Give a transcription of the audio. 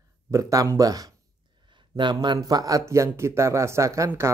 bertambah. Nah, manfaat yang kita rasakan.